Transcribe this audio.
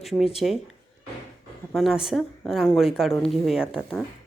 लक्ष्मीचे आपण असं रांगोळी काढून घेऊयात आता.